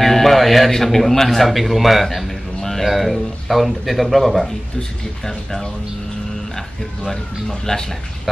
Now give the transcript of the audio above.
Di rumah lah ya, di samping rumah, di samping rumah. Samping rumah. Itu dari tahun berapa, Pak? Itu sekitar tahun akhir 2015 lah.